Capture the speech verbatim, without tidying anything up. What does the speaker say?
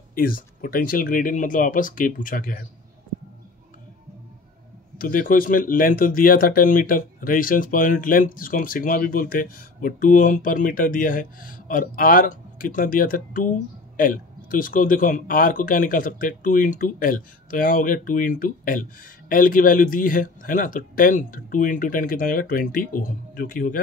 Is. Potential gradient मतलब वापस के पूछा गया है। तो देखो इसमें लेंथ दिया था ten metre, resistance per unit length जिसको हम सिग्मा भी बोलते हैं वो टू ओम पर मीटर दिया है, और आर कितना दिया था टू एल। तो इसको देखो हम आर को क्या निकाल सकते हैं, two into L, तो यहाँ हो गया two into L. L की वैल्यू दी है है ना, तो टेन, तो two into ten कितना हो गया ट्वेंटी ओम, जो कि हो गया।